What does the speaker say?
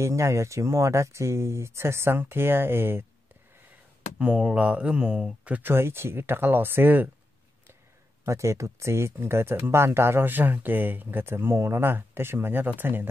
Nyaj yuav tsis muaj dab tsi txhawj xeeb thiab es mus los wb mus tsuag tsuag ib chim wb rov qab los xwb no. Ces tus txiv nkawd txawm npaj nra zoj zeeg ces nkawd txawm mus no na, tab sis mas nyob rau txheej niam.